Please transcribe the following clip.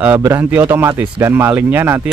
berhenti otomatis dan malingnya nanti